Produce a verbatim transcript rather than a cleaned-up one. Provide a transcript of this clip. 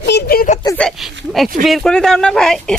বের করতেছে, একটু বের করে দাও না ভাই।